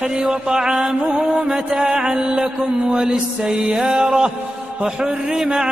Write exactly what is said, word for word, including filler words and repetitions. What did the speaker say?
وطعامه متاعا لكم وللسيارة وحرم.